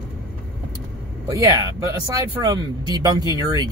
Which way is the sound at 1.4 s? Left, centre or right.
Centre.